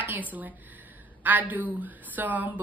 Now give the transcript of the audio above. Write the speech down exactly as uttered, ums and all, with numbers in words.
Insulin. I do some.